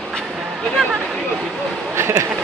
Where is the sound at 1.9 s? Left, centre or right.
Right.